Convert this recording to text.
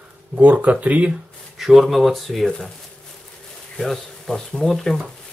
Горка 3 черного цвета. Сейчас посмотрим.